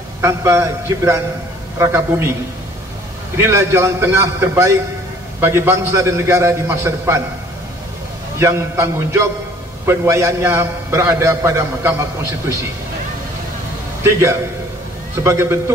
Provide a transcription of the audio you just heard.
Tanpa Gibran Rakabuming. Inilah jalan tengah terbaik bagi bangsa dan negara di masa depan yang tanggung jawab penuaiannya berada pada Mahkamah Konstitusi. Tiga, sebagai bentuk